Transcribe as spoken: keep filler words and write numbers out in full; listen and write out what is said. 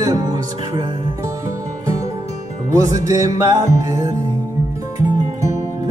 Was cry. It was the day my daddy.